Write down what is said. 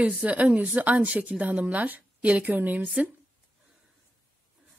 Yüzü, ön yüzü aynı şekilde hanımlar yelek örneğimizin.